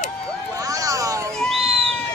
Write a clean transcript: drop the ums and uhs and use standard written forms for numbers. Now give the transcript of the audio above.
Wow.